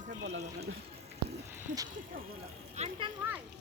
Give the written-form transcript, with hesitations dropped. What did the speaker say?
বলা যাবে না।